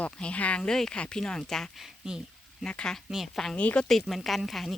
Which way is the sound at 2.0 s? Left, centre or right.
Centre.